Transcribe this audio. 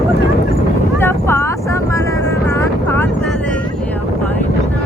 இந்த பாசமலரை நான் பார்த்ததே இல்லையாப்பா. என்ன?